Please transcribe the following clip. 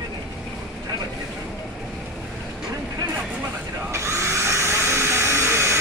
짧아지겠죠. 이런 편리함뿐만 아니라.